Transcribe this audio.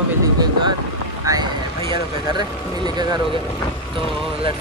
मिली के घर आए हैं, भैया लोग के घर, मिली के घर हो गए। तो।